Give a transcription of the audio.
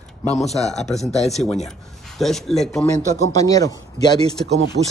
Vamos a presentar el cigüeñal. Entonces le comento al compañero, ya viste cómo puse